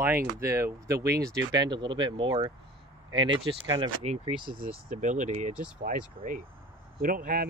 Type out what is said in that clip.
Flying, the wings do bend a little bit more, and it just kind of increases the stability. It just flies great. We don't have